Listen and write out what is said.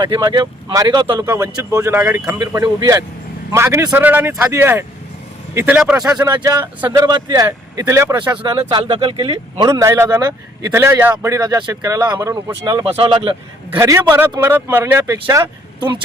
पाठीमागे मारेगाव तालुका वंचित बहुजन आघाडी खंबीरपणे उभी आहे. मागणी सरळ आणि साधी आहे, इथल्या प्रशासनाच्या संदर्भातली आहे. इथल्या प्रशासनानं चालढकल केली म्हणून नाईलाजानं इथल्या या बळीराजा शेतकऱ्याला आमरण उपोषणाला बसावं लागलं. घरी मरत मरत मरण्यापेक्षा तुमच्या.